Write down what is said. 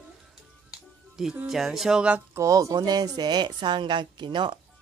りっちゃん、小学校5年生3学期の。